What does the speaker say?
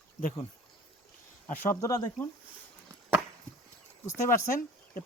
দেখুন, আর শব্দটা দেখুন, বুঝতে পারছেন?